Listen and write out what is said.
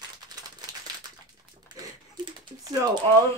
So all of